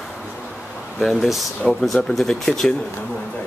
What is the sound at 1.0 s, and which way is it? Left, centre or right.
Speech, centre.